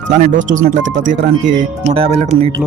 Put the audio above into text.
అలానే డోస్ చూసినట్లయితే ప్రతి ఎకరానికి 150 లీటర్ల నీటిలో